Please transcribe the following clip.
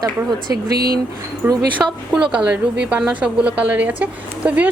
তারপর হচ্ছে green, Ruby, সবগুলো কালার, রুবি, পান্না, সবগুলো কালারই আছে। তো।